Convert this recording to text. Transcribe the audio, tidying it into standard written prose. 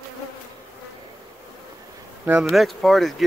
Now the next part is